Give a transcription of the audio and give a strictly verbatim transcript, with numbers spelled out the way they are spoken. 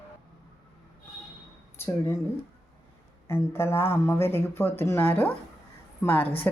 చూడండి ఎంతలా అమ్మ వెలిగిపోతున్నారో. మార్గశిర.